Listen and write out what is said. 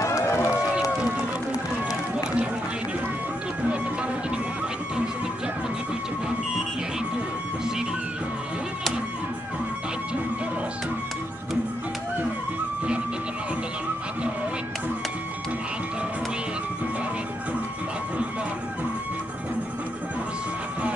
Saling berpukul kedua calon ini. Kedua petarung ini memainkan sekejap begitu cepat, yaitu Siluman Tanjung Poros yang dikenal dengan Akerwek, Akerwek dari Paguyuban Pusaka.